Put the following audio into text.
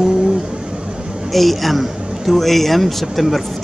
2 a.m. 2 a.m. September.